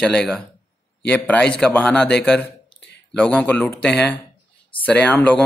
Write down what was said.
चलेगा। ये प्राइज का बहाना देकर लोगों को लूटते हैं, सरेआम लोगों।